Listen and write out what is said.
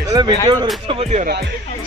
Video କରୁଛ ମୋ ଦିଅର।